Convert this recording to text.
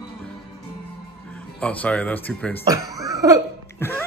Oh, sorry, that was toothpaste.